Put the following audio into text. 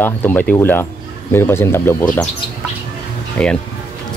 Itong baitihula, meron pa siyang tabla borda. Ayan.